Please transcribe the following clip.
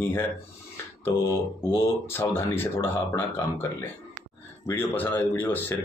है, तो वो सावधानी से थोड़ा अपना काम कर लें। वीडियो पसंद आए तो वीडियो को शेयर।